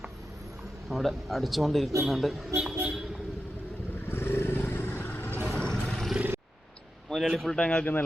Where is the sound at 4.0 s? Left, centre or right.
Left.